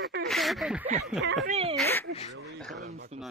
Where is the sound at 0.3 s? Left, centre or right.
Centre.